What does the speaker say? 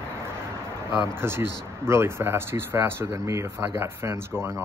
Because he's really fast. He's faster than me if I got fins going